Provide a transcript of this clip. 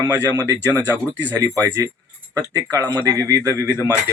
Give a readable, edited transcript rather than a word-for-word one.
समाजामध्ये जनजागृती झाली पाहिजे. प्रत्येक काळामध्ये विविध विविध माध्यम.